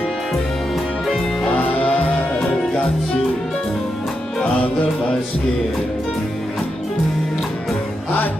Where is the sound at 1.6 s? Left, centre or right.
Left.